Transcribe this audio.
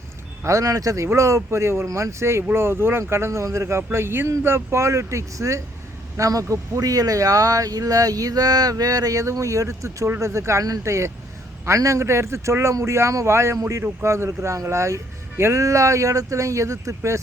அதை நினச்சது இவ்வளோ பெரிய ஒரு மனுஷன் இவ்வளோ தூரம் கடந்து வந்திருக்காப்புல, இந்த பாலிட்டிக்ஸு நமக்கு புரியலையா? இல்லை இதை வேறு எதுவும் எடுத்து சொல்கிறதுக்கு அண்ணன்கிட்ட எடுத்து சொல்ல முடியாமல் வாயை மூடிட்டு உட்காந்துருக்குறாங்களா? எல்லா இடத்துலையும் எதிர்த்து பேச.